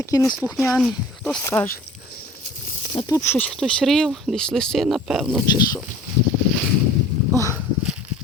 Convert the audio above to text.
Такі неслухняні, хто скаже. А тут щось хтось рив, десь лиси, напевно, чи що. О.